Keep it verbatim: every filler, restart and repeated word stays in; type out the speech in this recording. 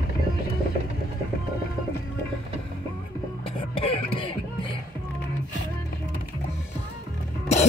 (no speech)